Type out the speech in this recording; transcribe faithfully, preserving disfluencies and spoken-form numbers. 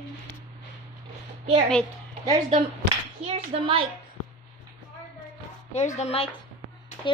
Here. Wait. There's the here's the mic. Here's the mic.